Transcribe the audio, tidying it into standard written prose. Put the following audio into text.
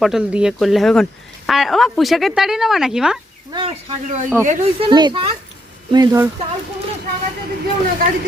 পটল দিয়ে করলে হবে কোন। আর ও মা, পুঁইশাকের তাড়ি নেওয়া নাকি মা? না, শাক ইয়ে রয়েছে না, শাক। মেয়ে ধরো। চাল কুমড়ো শাক আছে, যেও না গাড়িতে।